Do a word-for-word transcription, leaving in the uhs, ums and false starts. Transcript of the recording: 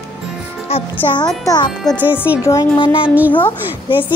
आप चाहो तो आपको जैसी ड्राइंग बनानी हो वैसी।